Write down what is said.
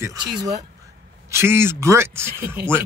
Cheese what? Cheese grits with